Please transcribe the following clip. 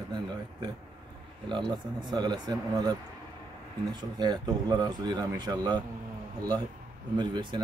Qayıtdı. Elə Allah sana sağ eləsin. Ona da inşallah həyatda uğurlar arzulayıram inşallah. Allah ömür versin.